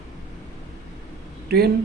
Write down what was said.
10.